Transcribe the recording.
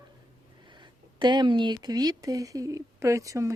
Темні квіти, при цьому.